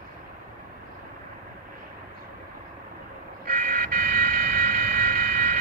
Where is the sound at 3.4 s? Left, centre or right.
Right.